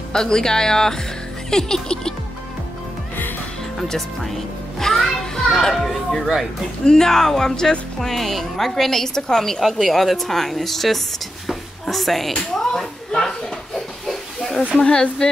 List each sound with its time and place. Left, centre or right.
0.1 s a woman's voice: centre
3.9 s a child's voice: centre
9.6 s a woman's voice: centre
14.8 s speech: centre